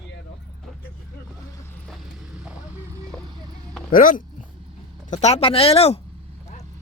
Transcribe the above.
ไปรุ่น สตาร์ทปั่นแอร์แล้ว